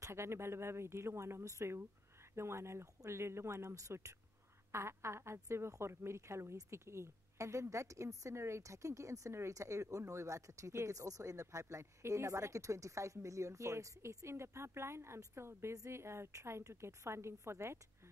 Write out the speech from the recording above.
Tlhakane ba le babedi, le ngwana mosweu le ngwana Mosotho, a tsebe gore medical waste ke eng. And then that incinerator, ke incinerator e o no e Batla, do you think it's also in the pipeline? E na ba re ke 25 million for it. Yes, it's in the pipeline. I'm still busy trying to get funding for that.